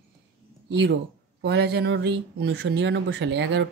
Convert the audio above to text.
Euro 1 জানুয়ারি 1999 সালে 11।